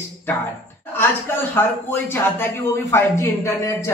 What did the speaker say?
Start. आजकल हर कोई चाहता है कि वो भी 5G internet.